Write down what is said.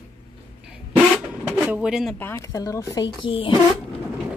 The wood in the back, the little fakey.